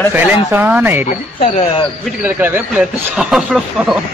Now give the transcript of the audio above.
சைலன்ஸான area. Sir வீட்டுக்கிட்ட இருக்கிற வேப்பில எடுத்து சாப்பிட போறோம்.